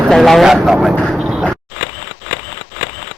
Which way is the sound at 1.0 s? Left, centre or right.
Centre.